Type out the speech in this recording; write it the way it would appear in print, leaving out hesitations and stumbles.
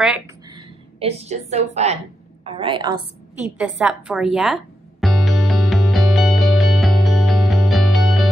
It's just so fun. All right, I'll speed this up for you.